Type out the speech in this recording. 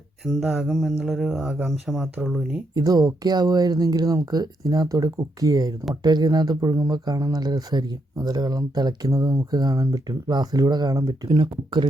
എന്താകും എന്നുള്ളൊരു ആകാംക്ഷ മാത്രമേ ഉള്ളൂ. ഇനി ഇത് ഓക്കെ ആവുമായിരുന്നെങ്കിൽ നമുക്ക് ഇതിനകത്തോടെ കുക്ക് ചെയ്യായിരുന്നു. മുട്ടയൊക്കെ ഇതിനകത്ത് പുഴുങ്ങുമ്പോൾ കാണാൻ നല്ല രസമായിരിക്കും. അതുപോലെ വെള്ളം തിളയ്ക്കുന്നത് നമുക്ക് കാണാൻ പറ്റും, ഗ്ലാസ്സിലൂടെ കാണാൻ പറ്റും. പിന്നെ കുക്കറിൽ.